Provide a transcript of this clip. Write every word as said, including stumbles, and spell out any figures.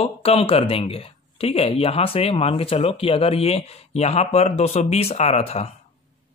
कम कर देंगे, ठीक है। यहाँ से मान के चलो कि अगर ये यहाँ पर दो सौ बीस आ रहा था।